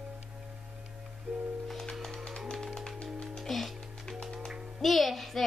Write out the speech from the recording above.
Yeah, there.